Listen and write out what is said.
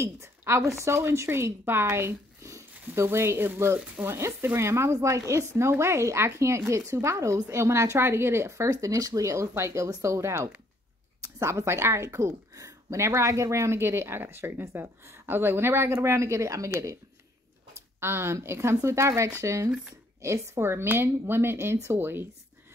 I was so intrigued by the way it looked on Instagram. I was like, it's no way I can't get two bottles. And when I tried to get it first initially, it was like it was sold out. So I was like, all right, cool. Whenever I get around to get it, I gotta straighten this out. I was like, whenever I get around to get it, I'm gonna get it. It comes with directions. It's for men, women, and toys.